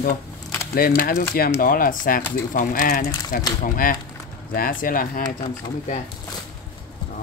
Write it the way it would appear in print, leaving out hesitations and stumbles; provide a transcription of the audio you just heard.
Thôi. Lên mã giúp cho em đó là sạc dự phòng A nhé, sạc dự phòng A. Giá sẽ là 260k. Đó.